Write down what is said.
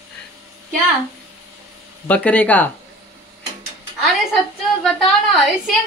क्या? बकरे का। अरे सच बताओ ना, सेम।